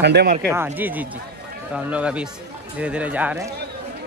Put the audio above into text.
Sunday market. हाँ जी जी जी। तो हम लोग अभी धीरे धीरे जा रहे हैं।